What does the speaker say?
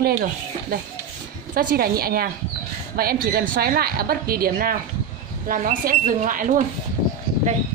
Lên rồi. Đây, rất chi là nhẹ nhàng. Và em chỉ cần xoáy lại ở bất kỳ điểm nào là nó sẽ dừng lại luôn. Đây.